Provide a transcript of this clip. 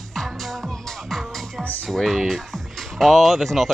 Sweet. Oh, there's another.